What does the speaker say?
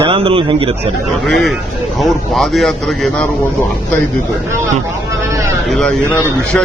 ಜನಾಂದೋಲನ ಹೆಂಗಿರುತ್ತೆ ಸರ್? ನೋಡ್ರಿ, ಅವ್ರ ಪಾದಯಾತ್ರೆಗೆ ಏನಾದ್ರು ಒಂದು ಅರ್ಥ ಇದ್ದಿದ್ರೆ, ಇಲ್ಲ ಏನಾದ್ರು ವಿಷಯ.